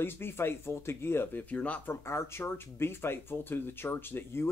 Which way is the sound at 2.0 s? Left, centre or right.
Left.